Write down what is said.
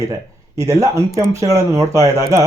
ಇದೆ. ಇದೆಲ್ಲ ಅಂಕಿಅಂಶಗಳನ್ನು ನೋಡ್ತಾ ಇದ್ದಾಗ.